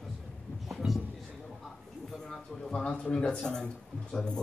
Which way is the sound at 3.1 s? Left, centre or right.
Centre.